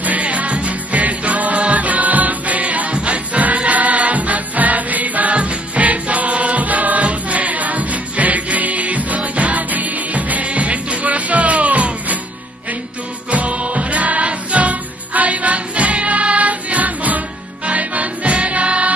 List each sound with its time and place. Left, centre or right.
0.0 s music: right
13.3 s music: right